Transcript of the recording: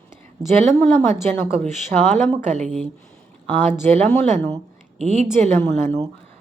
జలముల మధ్యన ఒక విశాలము కలిగి ఆ జలములను ఈ జలములను.